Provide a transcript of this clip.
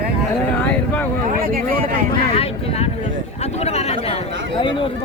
1000 ரூபாய். அது கூட வராது. 500.